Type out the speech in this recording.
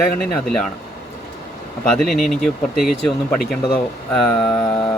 അതിലാണ്. അപ്പോൾ അതിലിനി എനിക്ക് പ്രത്യേകിച്ച് ഒന്നും പഠിക്കേണ്ടതോ.